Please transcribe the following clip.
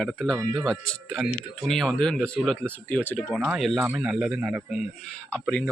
இடத்துல வந்து வச்சு அந்த துணியை வந்து இந்த சூலத்தில் சுற்றி வச்சுட்டு போனால் எல்லாமே நல்லது நடக்கும் அப்படின்னு.